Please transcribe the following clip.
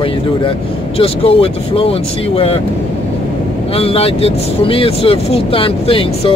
When you do that, just go with the flow and see where. And like, it's for me, it's a full-time thing. So.